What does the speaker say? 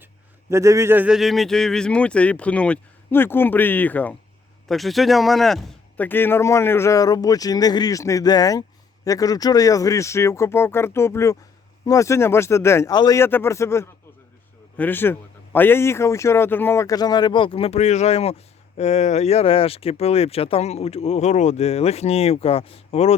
Дядя Вітя з дядьою Мітєю візьмуться і пхнуть. Ну і кум приїхав. Так що сьогодні в мене такий нормальний вже робочий негрішний день. Я кажу, вчора я згрішив, копав картоплю. Ну а сьогодні, бачите, день. Але я тепер себе грішив. А я їхав вчора, тож мала каже, на рибалку, ми приїжджаємо Ярешки, Пилипча, там городи, Лихнівка, городи.